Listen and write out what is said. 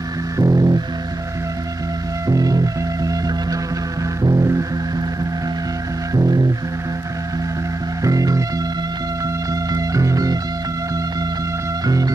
(no speech)